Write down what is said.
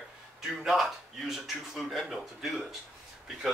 Do not use a 2-flute end mill to do this, because